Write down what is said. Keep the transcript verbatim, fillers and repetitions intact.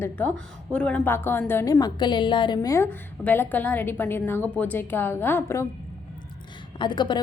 வந்துட்டோம். ஊர்வலம் பார்க்க வந்தோடனே மக்கள் எல்லாருமே விளக்கெல்லாம் ரெடி பண்ணியிருந்தாங்க பூஜைக்காக. அப்புறம் அதுக்கப்புறம்.